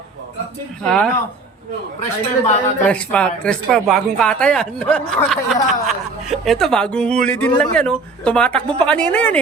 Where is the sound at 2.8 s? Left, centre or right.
Centre.